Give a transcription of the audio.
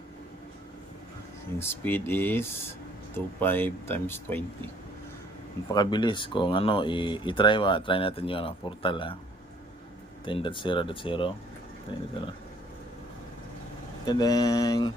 Yung speed is 25 times 20. Napakabilis kung ano, i-try natin yung ano, portal ha. 10.0.0 10.0. Tadang!